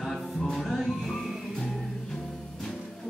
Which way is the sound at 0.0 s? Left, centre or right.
Centre.